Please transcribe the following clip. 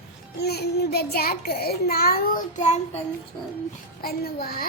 இந்த ஜாக்கு நானும் ஜாயின் பண்ணுவா.